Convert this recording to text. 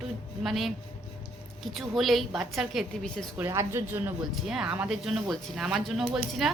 মানে কিছু হলেই বাচ্চার ক্ষেত্রে, বিশেষ করে আর্যর জন্য বলছি, হ্যাঁ, আমাদের জন্য বলছি না, আমার জন্য বলছি না।